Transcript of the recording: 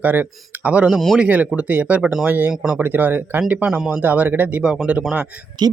இருக்கார். அவர் வந்து மூலிகைகளை கொடுத்து எப்பேற்பட்ட நோயையும் குணப்படுத்திடுவார். கண்டிப்பாக நம்ம வந்து அவர்கிட்ட தீபாவை கொண்டுட்டு போனால்.